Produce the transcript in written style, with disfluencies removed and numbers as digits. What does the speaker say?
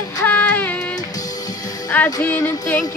Hide. I didn't think.